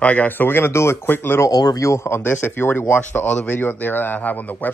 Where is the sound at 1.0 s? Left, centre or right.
Left.